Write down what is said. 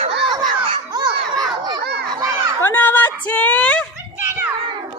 કોનો અવાજ છે?